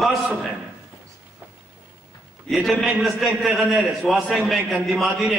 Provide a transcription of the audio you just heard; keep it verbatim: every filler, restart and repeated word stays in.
Ասում եմ, եթե մենք նստենք տեղներս ու ասենք մենք ընդդիմադիր։